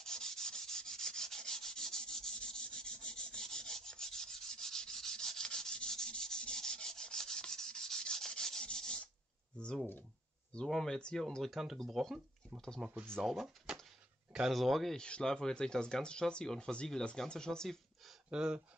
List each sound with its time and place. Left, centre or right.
0.0 s rub: centre
10.7 s speech: centre
11.5 s speech: centre
13.7 s a sound: centre
14.5 s speech: centre
15.0 s speech: left
18.3 s speech: right